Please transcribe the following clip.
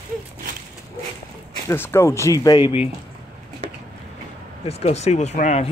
Let's go, G baby. Let's go see what's round here.